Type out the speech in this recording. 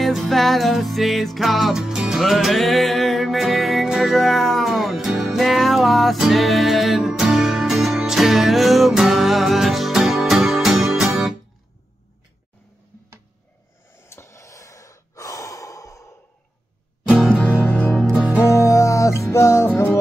Fantasies come claiming the ground. Now I said too much. Before I spoke a